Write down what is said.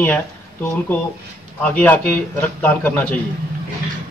है तो उनको आगे आके रक्तदान करना चाहिए।